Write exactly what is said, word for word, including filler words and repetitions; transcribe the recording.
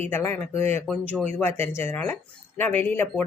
இதெல்லாம் எனக்கு கொஞ்சம் இதுவாக தெரிஞ்சதுனால நான் வெளியில் போட.